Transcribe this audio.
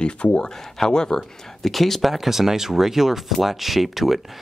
G4. However, the case back has a nice regular flat shape to it.